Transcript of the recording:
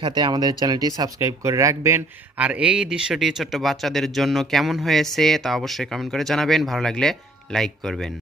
আমাদের চ্যানেলটি সাবস্ক্রাইব করে রাখবেন। আর এই দৃশ্যটি ছোট্ট বাচ্চাদের জন্য কেমন হয়েছে তা অবশ্যই কমেন্ট করে জানাবেন। ভালো লাগলে লাইক করবেন।